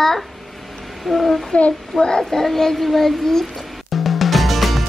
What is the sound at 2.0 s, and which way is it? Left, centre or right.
Child singing, left.